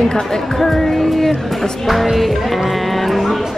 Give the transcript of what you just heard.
Cutlet curry, a Sprite, and